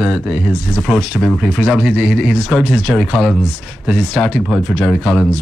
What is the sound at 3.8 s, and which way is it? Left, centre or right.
Speech, centre.